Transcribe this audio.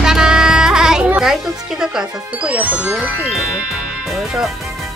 汚い。ライト付きだからさ、すごいやっぱ見やすいよね。よいしょ。